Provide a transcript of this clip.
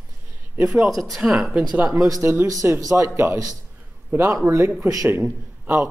If we are to tap into that most elusive zeitgeist without relinquishing our